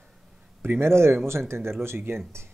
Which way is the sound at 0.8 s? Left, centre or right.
Right.